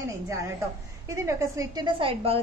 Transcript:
ഇഞ്ചാണ് കേട്ടോ. ഇതിന്റെയൊക്കെ സ്ലിറ്റിന്റെ സൈഡ് ഭാഗത്ത്.